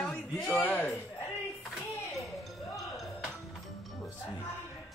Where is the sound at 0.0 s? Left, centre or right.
Centre.